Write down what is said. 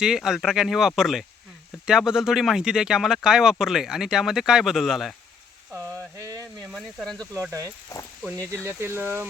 ते अल्ट्राकॅन हे वापरलं आहे, तर त्याबद्दल थोडी माहिती द्या की आम्हाला काय वापरलं आहे आणि त्यामध्ये काय बदल झाला आहे. हे मेमाने सरांचं प्लॉट आहे, पुणे जिल्ह्यातील.